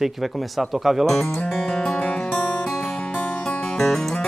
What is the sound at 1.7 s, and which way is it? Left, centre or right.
Music, left.